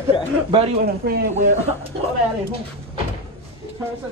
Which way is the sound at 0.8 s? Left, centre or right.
Right.